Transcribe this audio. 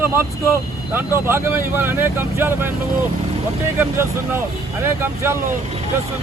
మార్చుకో. దాంట్లో భాగమే ఇవాళ అనేక అంశాలపైన నువ్వు వక్రీకరణ చేస్తున్నావు, అనేక అంశాలను చేస్తున్నావు.